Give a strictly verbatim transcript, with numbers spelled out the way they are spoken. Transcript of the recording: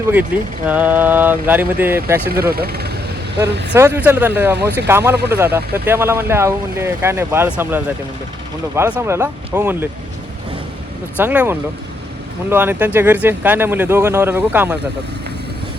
बघितली, अं, गाडीमध्ये पॅसेंजर होतं, तर सहज विचारलं त्यांना, मावशी कामाला कुठं जाता? तर त्या मला म्हणल्या, अहो म्हणले काय नाही, बाळ सांभाळायला जाते म्हणले. म्हणलो बाळ सांभाळायला? हो म्हणले. चांगलं आहे म्हणलो. म्हणलो आणि त्यांच्या घरचे काय नाही म्हणले, दोघं नवरा बायको कामाला जातात.